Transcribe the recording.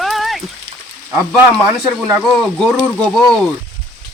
আব্বা, মানুষের গুণা গো, গরুর গোবর।